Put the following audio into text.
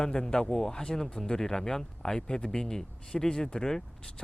된다고 하시는 분들이라면 아이패드 미니 시리즈들을